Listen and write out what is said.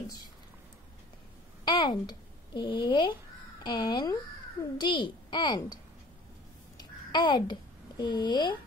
And, A N D, and. Add, A.